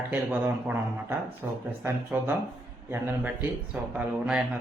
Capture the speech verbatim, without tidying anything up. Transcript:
వెళ్ళిపోదాం అనుకోవడం అనమాట. సో ప్రస్తుతానికి చూద్దాం ఎండను బట్టి. సో వాళ్ళు ఉన్నాయంటున్నారు.